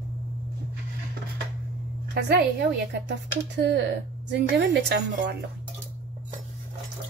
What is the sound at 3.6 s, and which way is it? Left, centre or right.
A woman's voice, right.